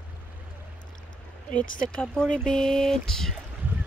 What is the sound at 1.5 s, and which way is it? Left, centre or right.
Speech, left.